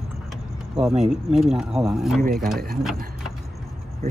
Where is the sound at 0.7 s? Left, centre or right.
Centre.